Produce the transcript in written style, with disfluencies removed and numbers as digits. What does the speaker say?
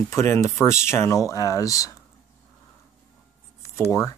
Put in the first channel as 4.